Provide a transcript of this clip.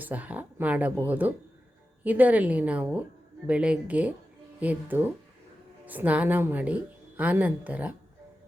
ಸಹ ಮಾಡಬಹುದು. ಇದರಲ್ಲಿ ನಾವು ಬೆಳಗ್ಗೆ ಎದ್ದು ಸ್ನಾನ ಮಾಡಿ ಆನಂತರ.